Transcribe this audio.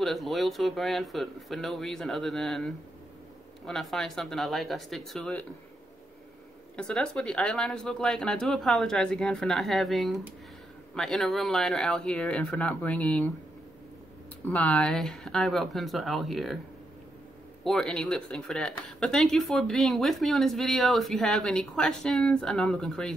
That's loyal to a brand for no reason other than when I find something I like, I stick to it. And so that's what the eyeliners look like. And I do apologize again for not having my inner room liner out here and for not bringing my eyebrow pencil out here or any lip thing for that. But thank you for being with me on this video. If you have any questions, I know I'm looking crazy.